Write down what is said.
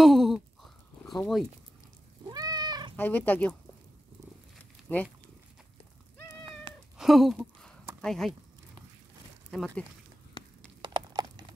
かわいい。はい、植えてあげよう。ね。はいはい。はい、待って。